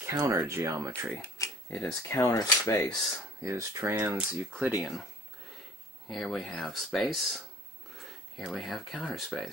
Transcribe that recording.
Counter geometry. It is counter space. It is trans-Euclidean. Here we have space. Here we have counter space.